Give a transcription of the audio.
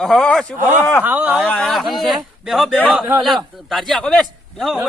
શું કરો? આવો આવો કાળાજી. બેહો બેહો. બેહો, લ્યો. ધારજી આખો બેસ. બેહો.